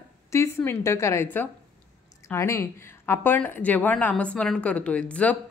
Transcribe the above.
30 मिनटं करायचं. आणि आपण जेव्हा नामस्मरण करतोय, जप.